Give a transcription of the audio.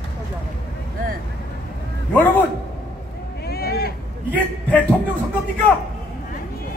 여러분, 이게 대통령 선거입니까?